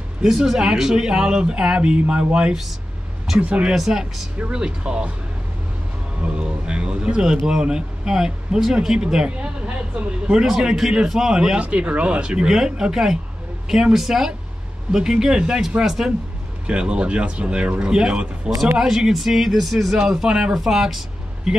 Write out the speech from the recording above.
This was actually out of Abby, my wife's 240SX. You're really tall. Oh, a little angle adjustment. You're really blowing it. All right, we're just gonna keep it there. We haven't had somebody this tall We're just gonna keep it flowing. We'll just keep it rolling. Got you, You good? Okay. Camera set. Looking good. Thanks, Preston. Okay, a little adjustment there. We're gonna go with the flow. So as you can see, this is the Fun Ever Fox.